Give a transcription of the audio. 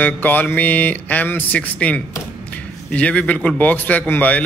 Call me M16, ये भी बिल्कुल box pack mobile.